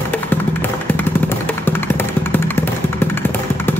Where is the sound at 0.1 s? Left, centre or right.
Centre.